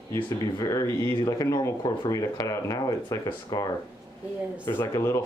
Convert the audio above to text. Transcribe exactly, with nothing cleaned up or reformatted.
It used to be very easy, like a normal corn for me to cut out. Now it's like a scar. Yes. There's like a little